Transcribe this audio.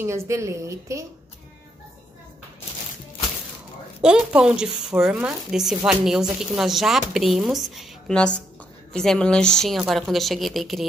De leite. Um pão de forma desse Vaneus aqui que nós já abrimos. Nós fizemos lanchinho agora quando eu cheguei da igreja.